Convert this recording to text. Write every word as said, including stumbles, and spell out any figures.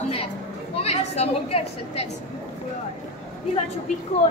Oh, vedi, sta hamburger è il terzo più popolare. Io faccio piccolo.